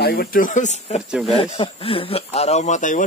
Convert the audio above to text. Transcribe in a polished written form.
Tai wedhus. Tercium guys. Aroma tai.